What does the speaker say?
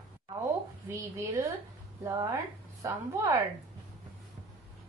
Now we will learn some word.